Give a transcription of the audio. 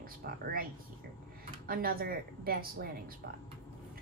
Spot right here. Another best landing spot.